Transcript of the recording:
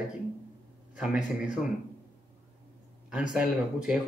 Θα με θυμηθούν. Αν στα άλλα παπούτσια έχω.